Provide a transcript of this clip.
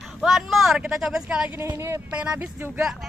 One more, kita coba sekali lagi nih. Ini pengen habis juga.